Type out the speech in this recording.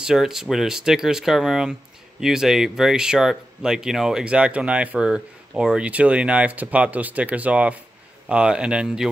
Inserts where there's stickers covering them. Use a very sharp, like, you know, X-Acto knife or utility knife to pop those stickers off, and then you'll